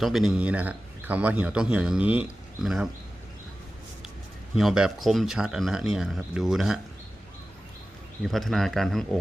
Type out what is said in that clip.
ต้องเป็นอย่างนี้นะฮะคำว่าเหี่ยวต้องเหี่ยวอย่างนี้นะครับ เหี่ยวแบบคมชัดนะฮะเนี่ยนะครับดูนะฮะ มีพัฒนาการทั้งองค์